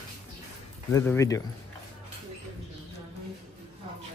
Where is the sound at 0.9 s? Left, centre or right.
Centre.